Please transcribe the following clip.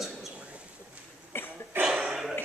Was working.